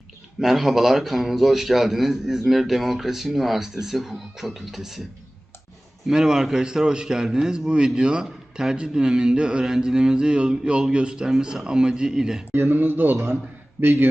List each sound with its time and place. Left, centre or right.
0.3 s a man's voice: centre
6.1 s a man's voice: centre
12.5 s speech: right